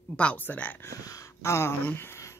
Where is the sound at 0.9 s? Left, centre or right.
Left.